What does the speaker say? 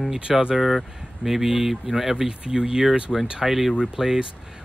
Each other. Maybe, you know, every few years we're entirely replaced.